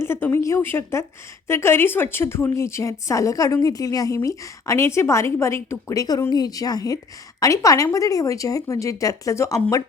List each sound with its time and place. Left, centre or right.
0.0 s a woman's voice: left